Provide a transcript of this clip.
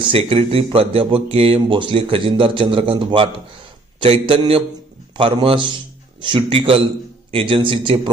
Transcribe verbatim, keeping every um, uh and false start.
Secretary प्राध्यापक के M Bhosale, खजिनदार Chandrakant भाट, चैतन्य pharmaceutical एजन्सीचे.